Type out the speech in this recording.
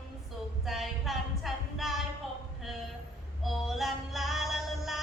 สุขใจพลันฉันได้พบเธอ โอลันลาลาลาลา